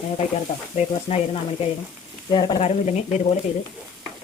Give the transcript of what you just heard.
കഴിക്കാറ് കേട്ടോ. ബ്രേക്ക്ഫാസ്റ്റിനായാലും 4 മണിക്കായാലും വേറെ പലഹാരമൊന്നും ഇല്ലെങ്കിൽ ഇതുപോലെ ചെയ്ത്.